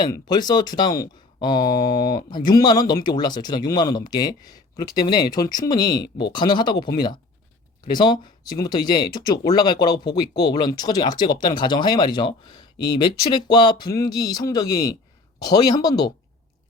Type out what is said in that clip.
벌써 주당 한 6만 원 넘게 올랐어요. 주당 6만 원 넘게. 그렇기 때문에 전 충분히 뭐 가능하다고 봅니다. 그래서 지금부터 이제 쭉쭉 올라갈 거라고 보고 있고, 물론 추가적인 악재가 없다는 가정하에 말이죠. 이 매출액과 분기 성적이 거의 한 번도